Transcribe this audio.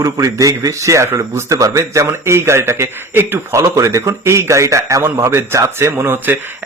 পুরোপুরি দেখবে সে আসলে বুঝতে পারবে। যেমন এই গাড়িটাকে একটু ফলো করে দেখুন, এই গাড়িটা এমন ভাবে যাচ্ছে মনে হচ্ছে।